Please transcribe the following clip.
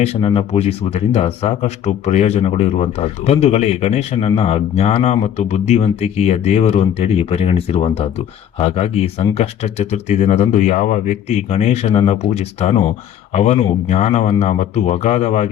ಗಣೇಶನನ್ನ ಪೂಜಿಸುವುದರಿಂದ ಸಾಕಷ್ಟು ಪ್ರಯೋಜನಗಳು ಇರುವಂತಹದ್ದು. ಬಂಧುಗಳೇ, ಗಣೇಶನನ್ನ ಜ್ಞಾನ ಮತ್ತು ಬುದ್ಧಿವಂತಿಕೆಯ ದೇವರು ಅಂತೇಳಿ ಪರಿಗಣಿಸಿರುವಂತಹದ್ದು. ಹಾಗಾಗಿ ಸಂಕಷ್ಟ ಚತುರ್ಥಿ ದಿನದಂದು ಯಾವ ವ್ಯಕ್ತಿ ಗಣೇಶನನ್ನ ಪೂಜಿಸ್ತಾನೋ ಅವನು ಜ್ಞಾನವನ್ನ ಮತ್ತು ಅಗಾಧವಾಗಿ.